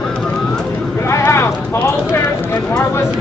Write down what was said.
Could I have Halters and Marlis